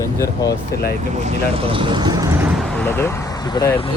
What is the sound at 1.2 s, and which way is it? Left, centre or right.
Speech, centre.